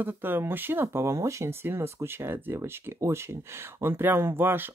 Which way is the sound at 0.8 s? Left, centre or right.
Right.